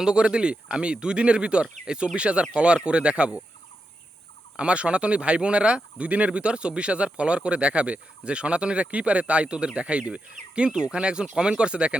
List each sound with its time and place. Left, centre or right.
0.0 s speech: centre
4.5 s speech: right